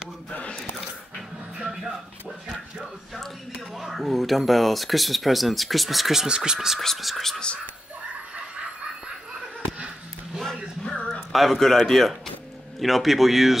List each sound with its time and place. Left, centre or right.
0.3 s a sound: left
1.6 s music: centre
3.7 s speech: centre
6.2 s speech: centre
7.0 s speech: centre
10.4 s music: centre
11.1 s speech: centre